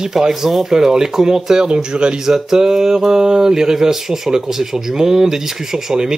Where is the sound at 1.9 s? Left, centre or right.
Right.